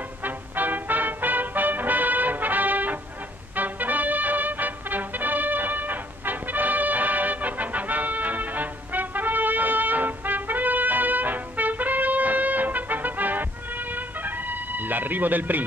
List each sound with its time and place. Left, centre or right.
0.2 s music: right